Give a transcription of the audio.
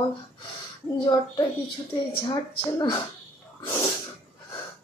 জ্বরটা কিছুতেই ছাড়ছে না।